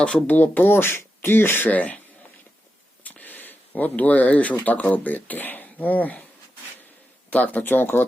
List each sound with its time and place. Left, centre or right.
0.3 s speech: left
1.7 s speech: left
3.0 s a sound: left
4.6 s speech: left
7.3 s speech: left